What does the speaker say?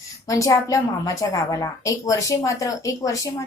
म्हणजे आपल्या मामाच्या गावाला. एक वर्षे मात्र.